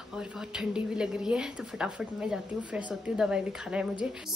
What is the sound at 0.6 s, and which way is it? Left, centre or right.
A woman's voice, centre.